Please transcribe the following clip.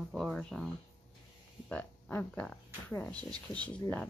The floor, so. But I've got Precious because she's lovely.